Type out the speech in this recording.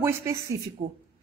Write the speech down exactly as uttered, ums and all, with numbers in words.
Específico.